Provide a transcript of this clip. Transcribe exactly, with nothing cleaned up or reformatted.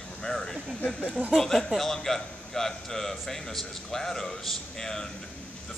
Were married. Well, then Ellen got, got uh, famous as GLaDOS, and the